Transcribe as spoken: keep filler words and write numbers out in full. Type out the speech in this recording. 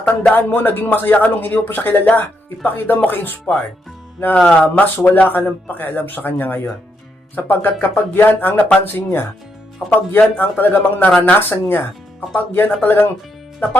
Tandaan mo, naging masaya ka nung hindi mo pa siya kilala. Ipakita mo kay Inspired na mas wala ka ng pakialam sa kanya ngayon. Sapagkat kapag yan ang napansin niya, kapag yan ang talagang naranasan niya, kapag yan ang talagang.